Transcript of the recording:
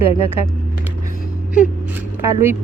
ดือนคักๆ พาลุย